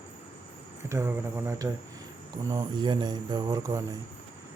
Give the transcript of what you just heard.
এটা হবে না, কোনো এটা কোনো ইয়ে নেই, ব্যবহার করা নেই।